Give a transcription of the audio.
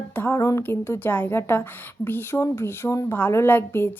অসাধারণ কিন্তু জায়গাটা, ভীষণ ভীষণ ভালো লাগবে।